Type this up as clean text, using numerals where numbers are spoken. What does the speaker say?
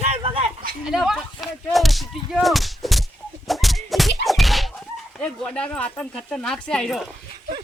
અલ્યા, પકડે છે, છૂટી ગયો. એ ગોડાનો આતંક ખતરનાક છે આયરો.